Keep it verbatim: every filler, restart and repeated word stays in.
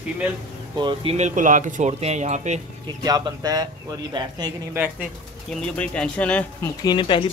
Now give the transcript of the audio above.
Female और female को ला के छोड़ते हैं यहाँ पे कि क्या बनता है और ये बैठते हैं कि नहीं बैठते, ये मुझे बड़ी टेंशन है। मुखी ने पहली।